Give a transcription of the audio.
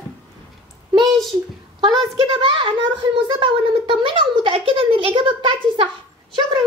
ماشي خلاص كده بقى، أنا هروح المسابقة وأنا مطمنه ومتاكده ان الإجابة بتاعتي صح. شكرا.